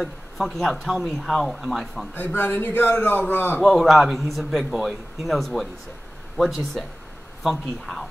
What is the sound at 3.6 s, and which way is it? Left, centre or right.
A man's voice, centre.